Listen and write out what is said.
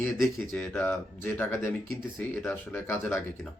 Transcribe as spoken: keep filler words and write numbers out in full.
দেখি যে এটা যে টাকা দিয়ে আমি কিনতেছি এটা আসলে কাজে লাগে কিনা।